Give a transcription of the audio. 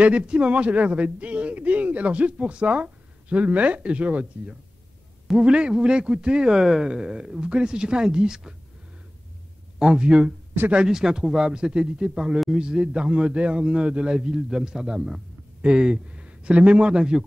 Il y a des petits moments, j'aime bien, ça fait ding, ding. Alors juste pour ça, je le mets et je retire. Vous voulez écouter, vous connaissez, j'ai fait un disque en vieux. C'est un disque introuvable, c'est édité par le musée d'art moderne de la ville d'Amsterdam. Et c'est les mémoires d'un vieux.